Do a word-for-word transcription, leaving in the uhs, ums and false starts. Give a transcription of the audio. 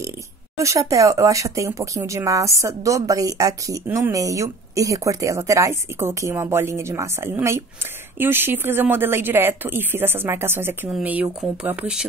ele. O chapéu eu achatei um pouquinho de massa, dobrei aqui no meio e recortei as laterais e coloquei uma bolinha de massa ali no meio. E os chifres eu modelei direto e fiz essas marcações aqui no meio com o próprio estilo.